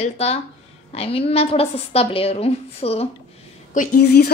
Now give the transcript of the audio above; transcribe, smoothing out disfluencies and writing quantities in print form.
मिलता। I mean मैं थोड़ा सस्ता प्लेयर हूँ, सो कोई इजी सा।